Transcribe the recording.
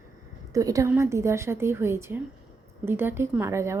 তো এটা আমার দিদার সাথেই হয়েছে। দিদা ঠিক মারা যাওয়ার।